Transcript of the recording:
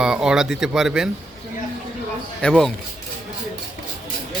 Order দিতে পারবেন এবং।